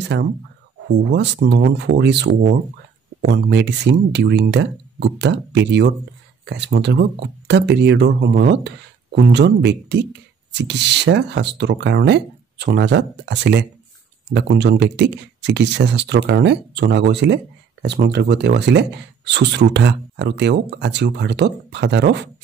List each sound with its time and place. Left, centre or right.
0.1 s speech: right